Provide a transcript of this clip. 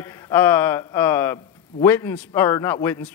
Witten's, or not Witten's,